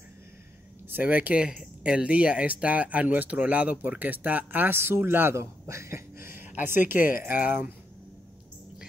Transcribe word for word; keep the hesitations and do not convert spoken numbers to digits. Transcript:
Se ve que el día está a nuestro lado porque está a su lado. Así que uh,